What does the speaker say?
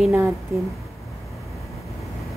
Natin.